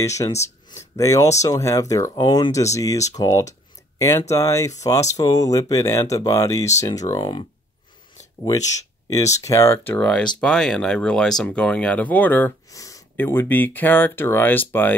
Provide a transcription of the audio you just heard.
Patients, they also have their own disease called antiphospholipid antibody syndrome, which is characterized by, and I realize I'm going out of order, it would be characterized by